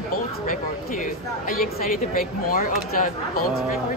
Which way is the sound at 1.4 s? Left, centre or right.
Left.